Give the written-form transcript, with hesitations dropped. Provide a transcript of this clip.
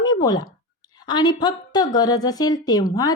बोला आणि फक्त गरज असेल तेव्हा.